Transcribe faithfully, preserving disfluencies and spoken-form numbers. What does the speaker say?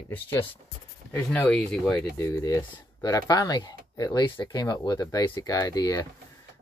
It's just, there's no easy way to do this. But I finally, at least I came up with a basic idea.